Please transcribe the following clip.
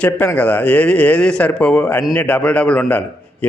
చెప్పాను కదా, ఏది సరిపోవు, అన్నీ డబుల్ డబుల్ ఉండాలి.